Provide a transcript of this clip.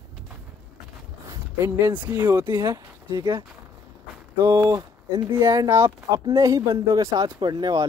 Indians की ही होती है, ठीक है। तो इन दी एंड आप अपने ही बंदों के साथ पढ़ने वाले।